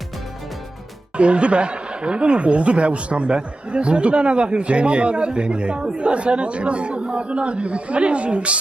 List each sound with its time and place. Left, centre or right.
1.1 s speech: right